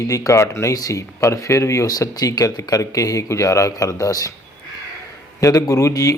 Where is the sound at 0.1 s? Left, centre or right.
Left.